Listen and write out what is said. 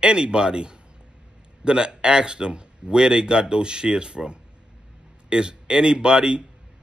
Anybody gonna ask them where they got those shares from? Is anybody